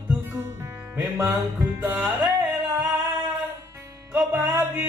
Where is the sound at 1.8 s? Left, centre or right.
Right.